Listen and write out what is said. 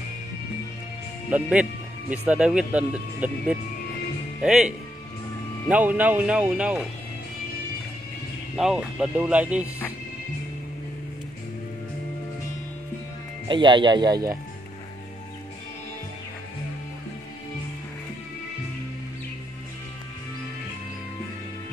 Don't beat, Mr. David, don't beat. Hey, no, no, no, no. No, don't do like this. Hey, yeah, yeah, yeah, yeah.